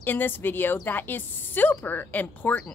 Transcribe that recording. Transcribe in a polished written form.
In this video that is super important.